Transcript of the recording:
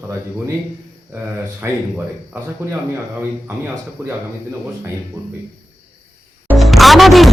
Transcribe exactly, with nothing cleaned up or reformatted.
সারা জীবনই সাইন করে। আশা করি আমি আগামী আমি আশা করি আগামী দিনে ও সাইন করবে। আমাদের।